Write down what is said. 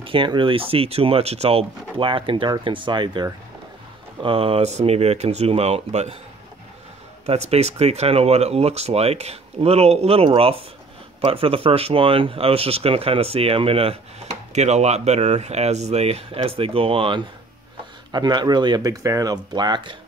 Can't really see too much. It's all black and dark inside there. So maybe I can zoom out, but that's basically kind of what it looks like. Little rough, but for the first one, I was just going to kind of see. I'm going to get a lot better as they go on. I'm not really a big fan of black.